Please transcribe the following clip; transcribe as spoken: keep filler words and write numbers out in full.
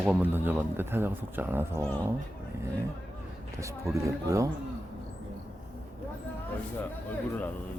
한번 던져봤는데 타자가 속지 않아서 예, 다시 볼이 됐고요. 여기가 얼굴은 안 오는.